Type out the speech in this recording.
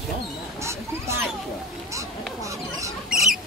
Gone now.